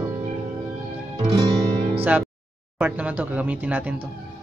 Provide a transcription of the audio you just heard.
Sa part naman to, gagamitin natin to.